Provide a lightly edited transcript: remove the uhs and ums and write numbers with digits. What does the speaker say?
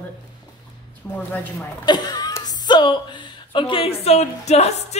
It's more Vegemite. So Dustin.